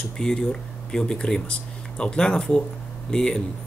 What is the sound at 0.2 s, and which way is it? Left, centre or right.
A man's voice, centre.